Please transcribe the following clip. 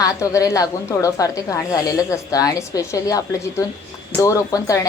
हात वगैरे लागून थोडंफार ते घाण झालेलंच असतं. आणि स्पेशली आपलं जिथून डोर ओपन करण्या.